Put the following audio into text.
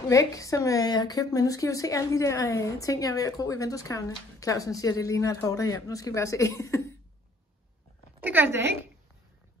Væk, som jeg har købt. Men nu skal I jo se alle de der ting, jeg er ved at gro i vindueskarmene. Clausen siger, at det ligner et hårdt hjem. Nu skal I bare se. Det gør det ikke.